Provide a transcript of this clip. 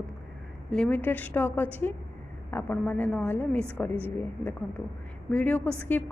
Limited stock ଅଛି, ଆପଣମାନେ ନହେଲେ ମିସ୍ କରିଯିବେ। ଦେଖନ୍ତୁ, ଭିଡ଼ିଓକୁ ସ୍କିପ୍।